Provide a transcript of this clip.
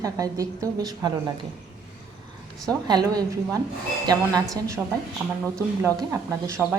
থাকায় দেখতেও বেশ ভালো লাগে। So hello everyone, কেমন আছেন সবাই? আমার নতুন ব্লগে আপনাদের সবাই।